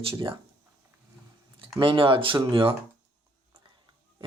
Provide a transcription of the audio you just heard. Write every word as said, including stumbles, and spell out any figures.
Ya. Menü açılmıyor.